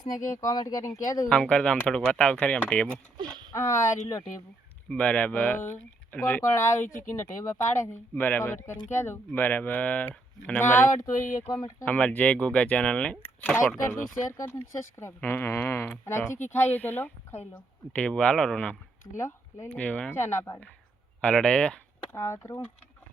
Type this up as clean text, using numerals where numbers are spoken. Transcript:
ને કે કોમેન્ટ કરીને કહી દઉં. આમ કરતો આમ થોડુંક બતાવ ખરી આમ ટેબુ. હા, રીલો ટેબુ. બરાબર. કોણ કોણ આવી ચીકીના ટેબા પાડે છે? કોમેન્ટ કરીને કહી દઉં. બરાબર. અને ના આવડતું હોય એ કોમેન્ટ અમારી જય ગોગા ચેનલને સપોર્ટ કરજો, શેર કરી દો, સબસ્ક્રાઇબ. અને આ ચીકી ખાઈ હોય તો લો, ખાઈ લો. ટેબુ હાલો રો નામ. લો, લઈ લો. એવું એમ? ચા ના પાડે. હલડે. કાવતરું.